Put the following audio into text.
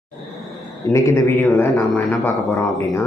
இன்றைக்கி இந்த வீடியோவில் நாம் என்ன பார்க்க போகிறோம் அப்படின்னா,